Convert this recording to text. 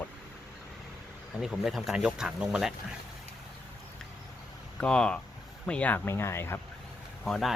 อันนี้ผมได้ทำการยกถังลงมาแล้ว ก็ไม่ยากไม่ง่ายครับ พอได้